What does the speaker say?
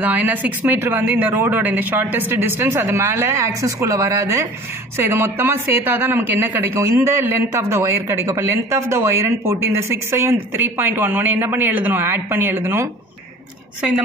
தான். ஏன்னா 6 மீட்டர் வந்து இந்த ரோடோட இந்த ஷார்ட்டஸ்ட் டிஸ்டன்ஸ், அது மேலே ஆக்சிஸ்குள்ளே வராது. ஸோ இதை மொத்தமாக சேர்த்தா தான் நமக்கு என்ன கிடைக்கும்? இந்த length of the wire கிடைக்கும். அப்போ length of the ஒயர்னு போட்டு இந்த 6ஐயும் இந்த 3.11 என்ன பண்ணி எழுதணும்? ஆட் பண்ணி எழுதணும். ஸோ இந்த